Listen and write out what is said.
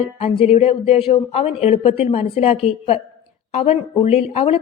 അഞ്ജലിയുടെ ഉദ്ദേശവും അവൻ എളുപ്പത്തിൽ മനസ്സിലാക്കി. അവൻ ഉള്ളിൽ അവളെ